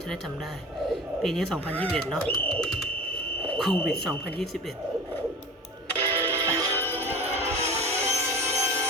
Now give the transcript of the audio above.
จะได้จำได้ ปีนี้ 2021 เนาะ โควิด 2021 ไป